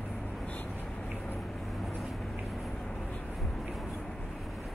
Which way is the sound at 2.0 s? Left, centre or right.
Centre.